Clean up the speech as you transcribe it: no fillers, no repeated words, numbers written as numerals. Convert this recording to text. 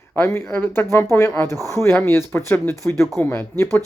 A mi, tak wam powiem, a do chuja mi jest potrzebny twój dokument. Nie.